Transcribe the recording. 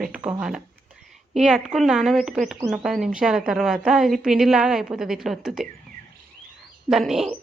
పెట్టుకోవాలి. ఈ అటుకులు నానబెట్టి పెట్టుకున్న 10 నిమిషాల తర్వాత ఇది పిండిలాగా అయిపోతుంది. ఇట్లా ఒత్తితే దాన్ని.